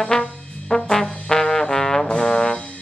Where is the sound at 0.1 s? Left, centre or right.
Centre.